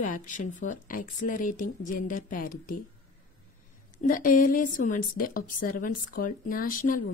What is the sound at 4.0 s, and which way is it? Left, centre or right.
A woman's voice, left.